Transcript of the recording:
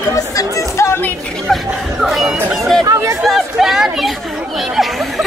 Au, jeg er færdig.